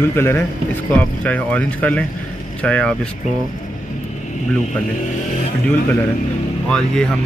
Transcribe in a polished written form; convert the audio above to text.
Dual colour है, इसको आप चाहे ऑरेंज कर लें चाहे आप इसको ब्लू कर लें, ड्यूल कलर है। और ये हमने।